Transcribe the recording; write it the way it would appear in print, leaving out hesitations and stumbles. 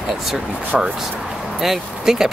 at certain parts. And I think I